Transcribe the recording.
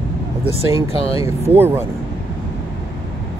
Of the same kind, a 4Runner.